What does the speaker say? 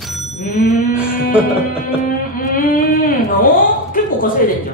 お、結構稼いでんじゃん。